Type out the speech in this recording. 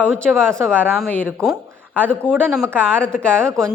கவுச்ச வாசம் வராமல் இருக்கும். அது கூட நம்ம காரத்துக்காக கொஞ்சம்.